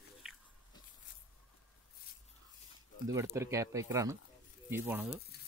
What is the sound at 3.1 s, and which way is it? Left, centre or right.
Speech, centre.